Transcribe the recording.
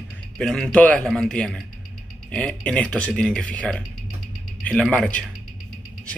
Pero en todas la mantiene. En esto se tienen que fijar, en la marcha.